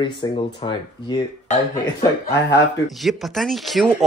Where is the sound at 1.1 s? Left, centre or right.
Centre.